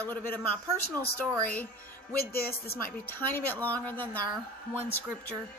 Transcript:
A little bit of my personal story with this. This might be a tiny bit longer than our one scripture.